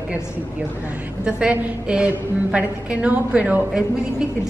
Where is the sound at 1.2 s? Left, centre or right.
Centre.